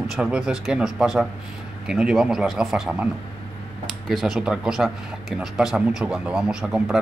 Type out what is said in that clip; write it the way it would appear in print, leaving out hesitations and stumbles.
Muchas veces, ¿qué nos pasa? Que no llevamos las gafas a mano. Que esa es otra cosa que nos pasa mucho cuando vamos a comprar.